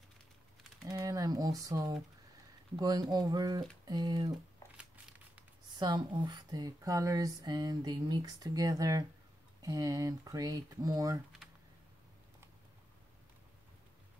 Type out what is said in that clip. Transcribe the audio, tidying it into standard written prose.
And I'm also going over some of the colors, and they mix together and create more.